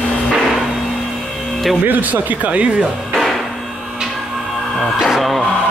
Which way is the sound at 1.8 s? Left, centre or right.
Right.